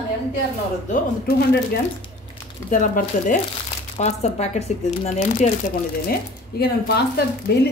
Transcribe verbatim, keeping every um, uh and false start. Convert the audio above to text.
M T ಆರ್ನವರದ್ದು ಒಂದು two hundred grams ಈ ಥರ ಬರ್ತದೆ ಪಾಸ್ತಾ ಪ್ಯಾಕೆಟ್ ಸಿಗ್ತದೆ. ನಾನು M T R ತಗೊಂಡಿದ್ದೇನೆ. ಈಗ ನಾನು ಪಾಸ್ತಾ ಬೇಯಲಿ.